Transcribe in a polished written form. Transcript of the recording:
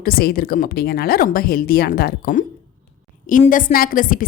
செய்திருக்கோம் அப்படிங்கிறனால ரொம்ப ஹெல்த்தியானதாக இருக்கும். இந்த ஸ்நாக் ரெசிபி.